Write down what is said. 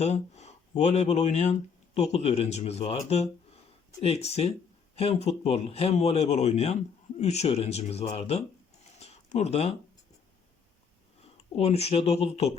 Voleybol oynayan 9 öğrencimiz vardı. Eksi hem futbol hem voleybol oynayan 3 öğrencimiz vardı. Burada 13 ile 9'u.